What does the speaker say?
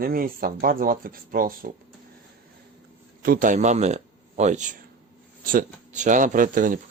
Miejsca w bardzo łatwy sposób. Tutaj mamy. Ojcz. Czy ja naprawdę tego nie pokazałem?